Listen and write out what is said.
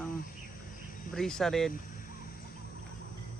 Brisa Red.